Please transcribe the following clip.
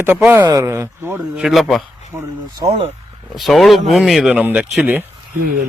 ಐತಪ್ಪ ಶಿಡ್ಲಪ್ಪ. ನೋಡ್ರಿ, ಇದು ಸೌಳು. ಸೌಳು ಭೂಮಿ ಇದು ನಮ್ದು ಆಕ್ಚುಲಿ.